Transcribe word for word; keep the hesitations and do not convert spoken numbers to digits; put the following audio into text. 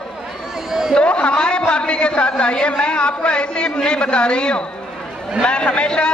तो हमारे पार्टी के साथ आइए। मैं आपको ऐसे ही नहीं बता रही हूँ, मैं हमेशा।